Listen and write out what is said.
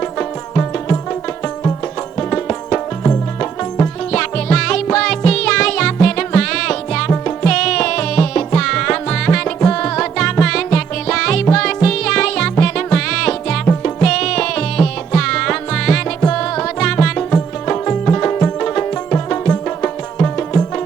একলাই বসিয়া আছেন মাইজা তে দামান গো দামান, একলাই বসিয়া আছেন মাইজা তে দামান গো দামান।